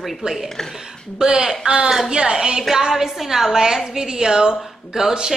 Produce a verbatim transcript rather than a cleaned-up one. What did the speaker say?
Replay it. But um, yeah, and if y'all haven't seen our last video, go check.